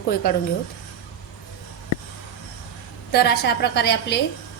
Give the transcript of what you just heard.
कोळी काढून घेऊ. तर अशा प्रकारे आपले.